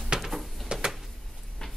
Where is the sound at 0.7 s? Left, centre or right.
Centre.